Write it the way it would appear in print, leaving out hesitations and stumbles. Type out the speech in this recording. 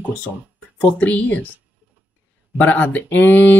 Nicholson for 3 years. But at the end